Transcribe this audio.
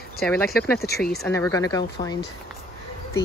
Yeah, we like looking at the trees, and then we're going to go find the